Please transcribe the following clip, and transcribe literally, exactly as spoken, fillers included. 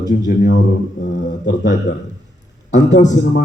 ಅರ್ಜುನ್ ಜನ್ಯ ಅವರು ಆ, ತರ್ತಾ ಇದ್ದಾರೆ. ಅಂಥ ಸಿನಿಮಾ.